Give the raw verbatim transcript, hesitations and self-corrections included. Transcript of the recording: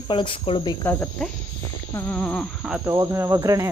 ಪಳಗಿಸ್ಕೊಳ್ಬೇಕಾಗತ್ತೆ ಅಥವಾ ಒಗ್ಗರಣೆ.